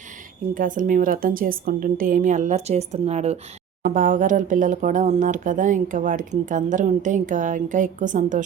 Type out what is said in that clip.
ఇంకా అసలు మేము వ్రతం చేసుకుంటుంటే ఏమి అల్లరి చేస్తున్నాడు. మా బావగారు వాళ్ళ పిల్లలు కూడా ఉన్నారు కదా, ఇంకా వాడికి ఇంకా అందరూ ఉంటే ఇంకా ఇంకా ఎక్కువ సంతోషం.